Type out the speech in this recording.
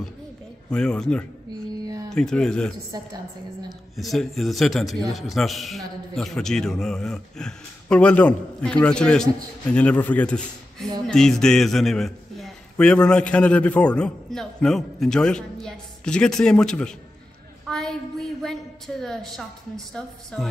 Maybe. Mayo, isn't there? Yeah. I think there is, yeah. Just set dancing, isn't it? Is it set dancing, is it? It's not Not individual. For Jido, no, yeah. Well, well done, and congratulations. And you'll never forget this, No. these days anyway. Yeah. Were you ever in Canada before, no? No. No? Enjoy it? Yes. Did you get to see much of it? We went to the shops and stuff, so.